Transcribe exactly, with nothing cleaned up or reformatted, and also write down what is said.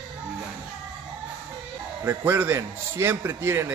y gancho. Recuerden, siempre tiren.